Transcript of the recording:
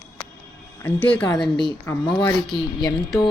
అంతేకాదండి, అమ్మవారికి ఎంతో